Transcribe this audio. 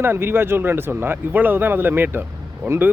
நான் விரிவாக சொல்கிறேன்னு சொன்னால் இவ்வளவு தான் அதில் மேட்டர். ஒன்று,